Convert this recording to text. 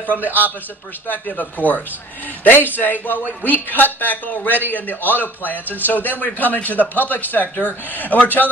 From the opposite perspective, of course. They say, well, we cut back already in the auto plants, and so then we're coming to the public sector, and we're telling